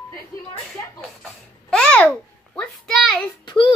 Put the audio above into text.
Then you are a devil. Ew! What's that? It's poop.